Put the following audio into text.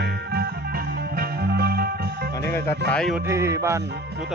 อันนี้ก็จะฉายอยู่ที่บ้านอุต